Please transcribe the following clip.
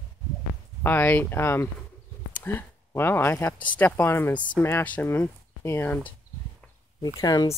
I have to step on them and smash them, and becomes